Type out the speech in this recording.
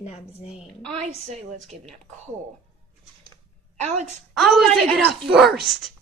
Kidnap Zane. I say let's kidnap Cole. Alex, I was to get up first.